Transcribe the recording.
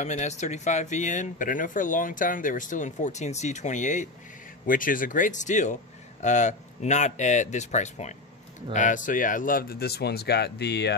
In S35VN, but I know for a long time they were still in 14C28, which is a great steel, not at this price point. Right. So yeah, I love that this one's got the